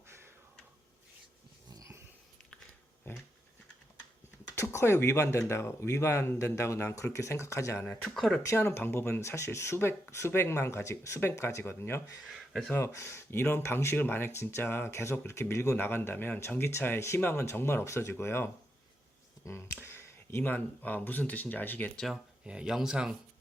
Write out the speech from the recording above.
예? 특허에 위반된다고 난 그렇게 생각하지 않아요. 특허를 피하는 방법은 사실 수백 가지거든요. 그래서 이런 방식을 만약 진짜 계속 이렇게 밀고 나간다면 전기차의 희망은 정말 없어지고요. 이만 무슨 뜻인지 아시겠죠? 예, 영상.